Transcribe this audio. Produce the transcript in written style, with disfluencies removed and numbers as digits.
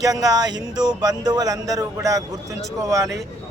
ముఖ్యంగా హిందూ బంధువులందరూ కూడా గుర్తుంచుకోవాలి.